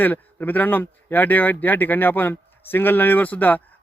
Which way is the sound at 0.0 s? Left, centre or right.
Left.